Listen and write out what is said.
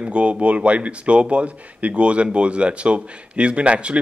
Him go bowl wide slow balls, he goes and bowls that. So he's been actually